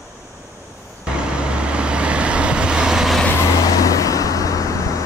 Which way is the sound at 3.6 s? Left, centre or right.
Left.